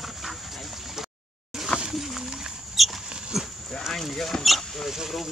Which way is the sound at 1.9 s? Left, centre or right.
Centre.